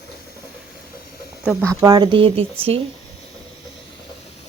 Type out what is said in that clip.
তো ভাপার দিয়ে দিচ্ছি।